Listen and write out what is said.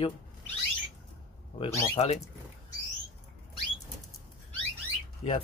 A ver cómo sale. Ya.